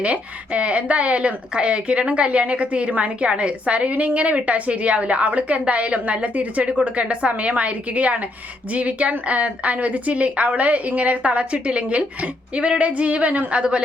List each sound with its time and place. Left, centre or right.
0.0 s a woman's voice: right
13.5 s a woman's voice: right